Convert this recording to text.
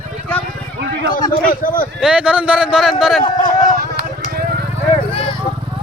এই ধরেন ধরেন ধরেন ধরেন।